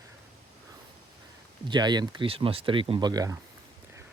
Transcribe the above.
Giant Christmas tree kumbaga.